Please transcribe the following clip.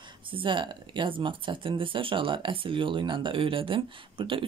Sizə yazmaq çətindirsə, uşaqlar, əsl yolu ilə də öyrədim. Burada